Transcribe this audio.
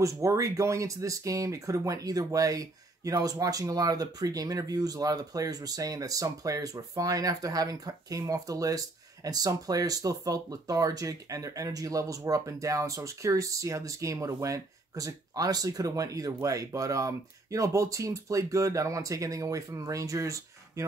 Was worried going into this game. It could have went either way. You know, I was watching a lot of the pregame interviews. A lot of the players were saying that some players were fine after having came off the list, and some players still felt lethargic and their energy levels were up and down. So I was curious to see how this game would have went, because it honestly could have went either way. But, you know, both teams played good. I don't want to take anything away from the Rangers.